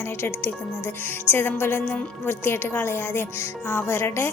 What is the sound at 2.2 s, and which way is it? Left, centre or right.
A woman's voice, left.